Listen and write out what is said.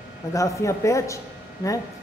Na garrafinha PET, né?